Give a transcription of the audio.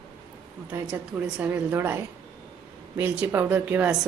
आता ह्याच्यात थोडीसा वेलदोडा आहे, वेलची पावडर किंवा असं.